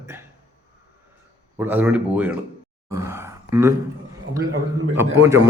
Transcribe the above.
അപ്പോൾ അതിനുവേണ്ടി പോവുകയാണ്. ഇന്ന് അപ്പവും ചമ്മ.